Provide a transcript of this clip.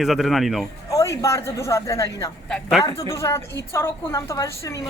Z adrenaliną. Oj, bardzo duża adrenalina. Tak? Bardzo duża i co roku nam towarzyszy, mimo